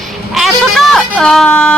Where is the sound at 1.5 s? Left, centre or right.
Centre.